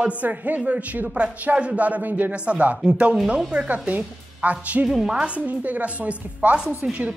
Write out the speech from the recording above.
Pode ser revertido para te ajudar a vender nessa data. Então não perca tempo, ative o máximo de integrações que façam sentido.